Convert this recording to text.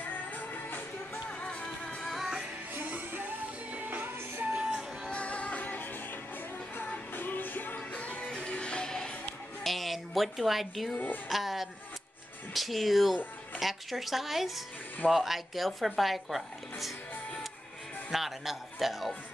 And what do I do to exercise? Well, I go for bike rides. Not enough, though.